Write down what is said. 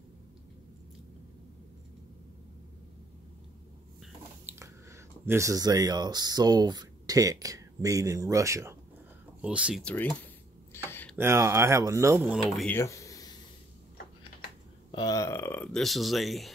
This is a Sovtek made in Russia, OC3. Now I have another one over here. This is a